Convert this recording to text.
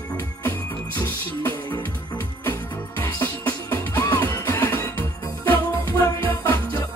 지실래요? 가시지. Don't worry about your.